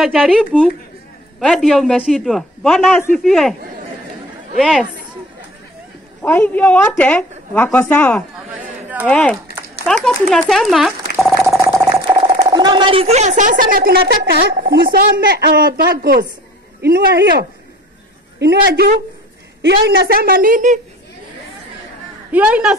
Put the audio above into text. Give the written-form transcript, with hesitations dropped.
Umejaribu, wewe ndio umeshindwa. Bwana asifiwe. Yes. Kwa hivyo wote wako sawa. Sasa tunasema tunamalizia sasa na tunataka msome our bagos. Inua hiyo. Inua juu. Hiyo inasema nini? Hiyo.